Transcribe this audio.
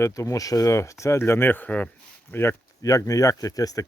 Тому що це для них як не як якесь таке.